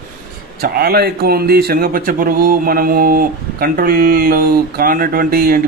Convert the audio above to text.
చాలా ఎక్కువ ఉంది. శనగపచ్చ పురుగు మనము కంట్రోల్ కానటువంటి.